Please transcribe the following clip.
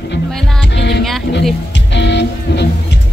ไม่น่ากินอย่างเงี้ยดูดิ